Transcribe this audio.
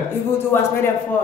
Evildoers, may them fall.